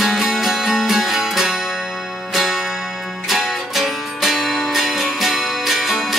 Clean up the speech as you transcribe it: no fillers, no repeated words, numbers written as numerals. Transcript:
(no speech)